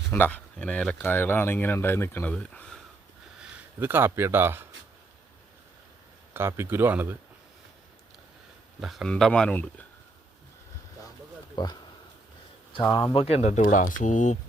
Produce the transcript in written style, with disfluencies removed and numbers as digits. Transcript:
കണ്ടാ ഇങ്ങനെ ഏലക്കായകളാണ് ഇങ്ങനെ ഉണ്ടായി നിൽക്കണത്. ഇത് കാപ്പി കേട്ടാ, കാപ്പിക്കുരുവാണിത്. കണ്ടമാനമുണ്ട്. ചാമ്പൊക്കെ ഉണ്ട് കേട്ടോ ഇവിടെ.